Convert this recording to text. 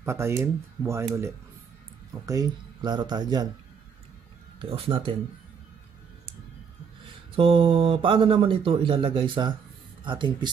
Patayin, buhayin uli. Okay, klaro tayo dyan. Okay, off natin. So, paano naman ito ilalagay sa ating piston?